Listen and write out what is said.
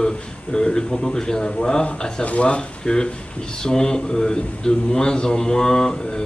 Le propos que je viens d'avoir, à savoir qu'ils sont de moins en moins